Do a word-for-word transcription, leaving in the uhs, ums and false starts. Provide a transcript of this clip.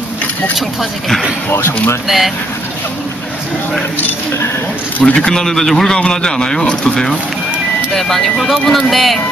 목청 터지게. 와, 정말? 네. 올림픽 끝났는데 좀 홀가분하지 않아요? 어떠세요? 네, 많이 홀가분한데.